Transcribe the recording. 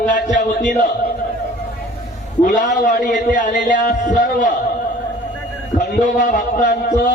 संघाच्या वतीनं कुलाळवाडी येथे आलेल्या सर्व खंडोबा भक्तांचं.